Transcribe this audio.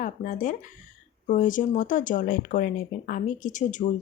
আপনাদের প্রয়োজন মতো জল অ্যাড করে নেবেন। আমি কিছু ঝোল।